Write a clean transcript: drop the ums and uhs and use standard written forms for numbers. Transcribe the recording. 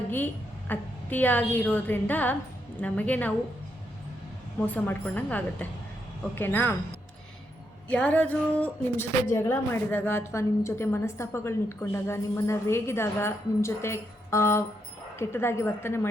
ಅತಿಯಾಗಿ ಇರೋದ್ರಿಂದ ನಮಗೆ ನಾವು ಮೋಸ ಮಾಡ್ಕೊಂಡಂಗೆ ಆಗುತ್ತೆ, ಓಕೆನಾ? ಯಾರಾದರೂ ನಿಮ್ಮ ಜೊತೆ ಜಗಳ ಮಾಡಿದಾಗ ಅಥವಾ ನಿಮ್ಮ ಜೊತೆ ಮನಸ್ತಾಪಗಳನ್ನ ಇಟ್ಕೊಂಡಾಗ, ನಿಮ್ಮನ್ನು ರೇಗಿದಾಗ, ನಿಮ್ಮ ಜೊತೆ ಕೆಟ್ಟದಾಗಿ ವರ್ತನೆ.